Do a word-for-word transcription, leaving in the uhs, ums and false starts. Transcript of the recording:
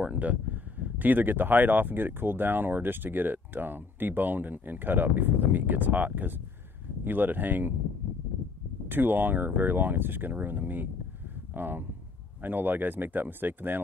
Important to, to either get the hide off and get it cooled down, or just to get it um, deboned and, and cut up before the meat gets hot, 'cause you let it hang too long or very long, it's just gonna ruin the meat. Um, I know a lot of guys make that mistake, but the